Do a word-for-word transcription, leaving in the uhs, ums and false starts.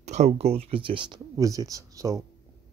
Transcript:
how it goes with this with it. So.